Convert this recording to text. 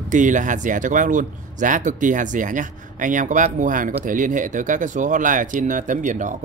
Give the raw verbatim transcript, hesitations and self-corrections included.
Kỳ là hạt rẻ cho các bác luôn, giá cực kỳ hạt rẻ nhá. Anh em các bác mua hàng thì có thể liên hệ tới các cái số hotline ở trên tấm biển đỏ.